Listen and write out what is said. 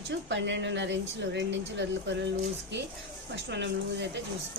12.5 ఇంచులు, 2 ఇంచులు వదులుకొని లూజ్కి. ఫస్ట్ మనం లూజ్ అయితే చూసుకోవాలి.